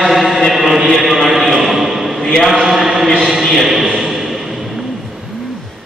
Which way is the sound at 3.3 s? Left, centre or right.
Centre.